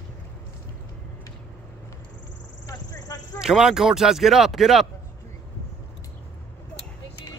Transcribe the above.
Come on, Cortez, get up, get up.